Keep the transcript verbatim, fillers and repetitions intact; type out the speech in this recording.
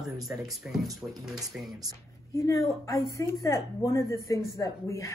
Others that experienced what you experienced? You know, I think that one of the things that we